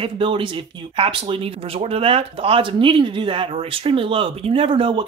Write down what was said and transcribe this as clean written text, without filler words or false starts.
Capabilities if you absolutely need to resort to that. The odds of needing to do that are extremely low, but you never know what